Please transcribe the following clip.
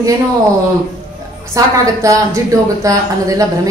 ಏನೋ ಸಾಕಾಗುತ್ತಾ, ಜಿಡ್ಡು ಹೋಗುತ್ತಾ ಅನ್ನೋದೆಲ್ಲ ಭ್ರಮೆ.